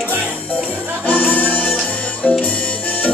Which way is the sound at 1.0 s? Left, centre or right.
Left.